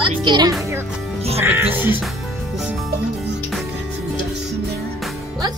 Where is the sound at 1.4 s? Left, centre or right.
Centre.